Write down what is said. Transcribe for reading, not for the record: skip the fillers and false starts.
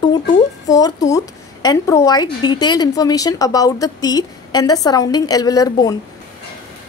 2 to 4 tooth and provide detailed information about the teeth and the surrounding alveolar bone.